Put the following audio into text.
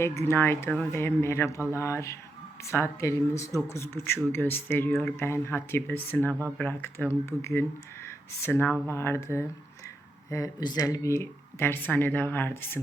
Günaydın ve merhabalar. Saatlerimiz 9.30'u gösteriyor. Ben Hatip'i sınava bıraktım. Bugün sınav vardı. Özel bir dershanede vardı.